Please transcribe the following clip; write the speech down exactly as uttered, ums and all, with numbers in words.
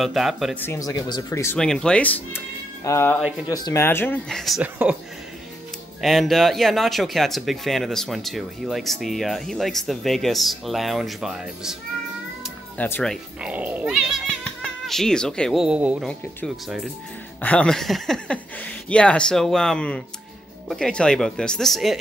That, but it seems like it was a pretty swinging place. Uh, I can just imagine. So, and uh, yeah, Nacho Cat's a big fan of this one too. He likes the uh, he likes the Vegas lounge vibes. That's right. Oh yes. Jeez. Okay. Whoa, whoa, whoa! Don't get too excited. Um, yeah. So, um, what can I tell you about this? This.